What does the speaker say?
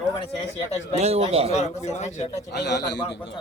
79, 80, 81, 82, 83, 84, 85, 88, 90, 91, 92, 95.